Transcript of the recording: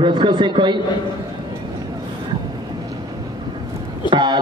ᱨᱟᱹᱥᱠᱟᱹ ᱥᱮᱫ ᱠᱷᱚᱡ᱾ ᱟᱨ।